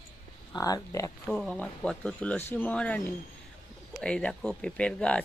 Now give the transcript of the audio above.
আর দেখো আমার কত তুলসী মহারানী। এই দেখো পেঁপের গাছ।